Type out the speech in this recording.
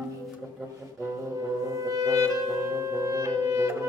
(no speech)